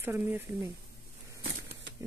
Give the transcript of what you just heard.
100%.